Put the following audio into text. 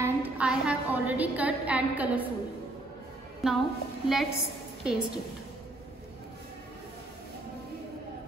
And I have already cut and colorful. Now let's paste it.